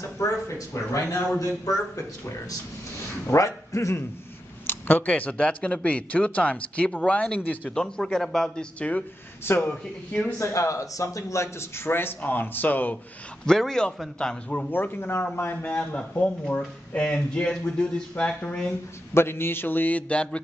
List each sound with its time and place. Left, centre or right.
0.0 s a man's voice: left
3.3 s a man's voice: left
4.6 s speech: left
7.7 s speech: centre
9.4 s a man's voice: left
10.4 s a man's voice: left
13.5 s speech: centre
14.7 s speech: left
15.5 s speech: centre
19.1 s speech: left; by 20.4 s centre